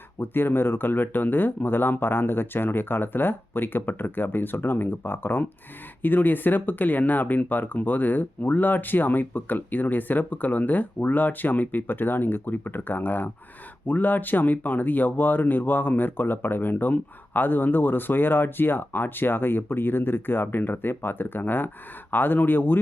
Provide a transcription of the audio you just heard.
உத்திரமேரூர் கல்வெட்டு வந்து முதலாம் பராந்தக சோழனுடைய காலத்தில் பொறிக்கப்பட்டிருக்கு அப்படின்னு சொல்லிட்டு நம்ம இங்கே பார்க்குறோம். இதனுடைய சிறப்புகள் என்ன அப்படின்னு பார்க்கும்போது உள்ளாட்சி அமைப்புகள், இதனுடைய சிறப்புகள் வந்து உள்ளாட்சி அமைப்பை பற்றி தான் இங்கே குறிப்பிட்டிருக்காங்க. உள்ளாட்சி அமைப்பானது எவ்வாறு நிர்வாகம் மேற்கொள்ளப்பட வேண்டும், அது வந்து ஒரு சுயராஜ்ய ஆட்சியாக எப்படி இருந்திருக்கு அப்படின்றதே பார்த்துருக்காங்க. அதனுடைய